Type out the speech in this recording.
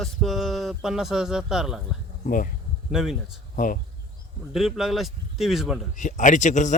50,000 तार लागला. नवीनच. ड्रीप लागला 23 बंडल. हे 2.5 एकरचं.